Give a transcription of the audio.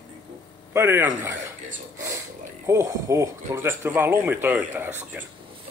Perjantai. Huhhuh, tuli tehty vähän lumitöitä äsken.